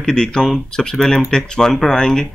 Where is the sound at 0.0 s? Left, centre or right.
Centre.